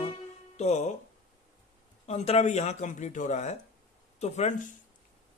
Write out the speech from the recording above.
तो अंतरा भी यहाँ कंप्लीट हो रहा है। तो फ्रेंड्स,